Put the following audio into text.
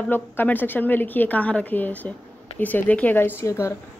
आप लोग comment section में लिखिए कहाँ रखिए इसे। देखिए गाइस ये घर।